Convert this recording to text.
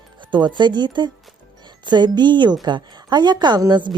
Хто це, діти? Це білка. А яка в нас